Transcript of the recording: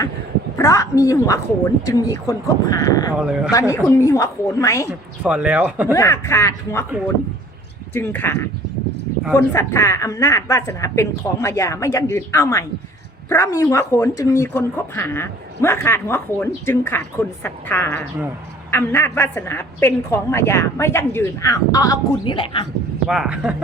เพราะมีหัวโขนจึงมีคนคบหา เอาเลย ตอนนี้คุณมีหัวโขนไหม ถอดแล้ว เมื่อขาดหัวโขนจึงขาด คนศรัทธาอำนาจวาสนาเป็นของมายาไม่ยั่งยืนเอาใหม่ เพราะมีหัวโขนจึงมีคนคบหา เมื่อขาดหัวโขนจึงขาดคนศรัทธา อำนาจวาสนาเป็นของมายาไม่ยั่งยืนอ้าวเอาคุณนี่แหละอ่ะ ว่า